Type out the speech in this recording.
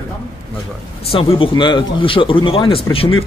На жаль. Сам вибух не лише руйнування спричинив.